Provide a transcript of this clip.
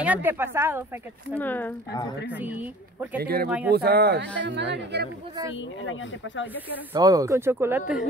Año antepasado fue que te salí. No. Ah. Sí, porque tengo un año pupusas? Sí, el año antepasado. Yo quiero. Todos. Con chocolate.